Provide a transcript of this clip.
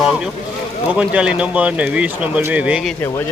ભાવ થયો. 39 નંબર ને 20 નંબર બે ભેગી છે. વજન.